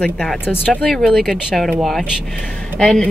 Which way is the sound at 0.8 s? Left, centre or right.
Centre.